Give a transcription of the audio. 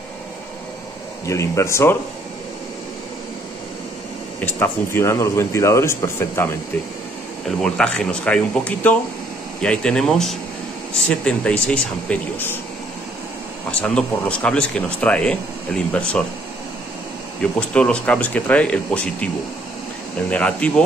Y el inversor está funcionando, los ventiladores perfectamente. El voltaje nos cae un poquito y ahí tenemos 76 amperios, pasando por los cables que nos trae, el inversor. Yo he puesto los cables que trae el positivo, el negativo.